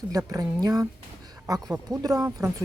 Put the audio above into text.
Для прання аквапудра французька.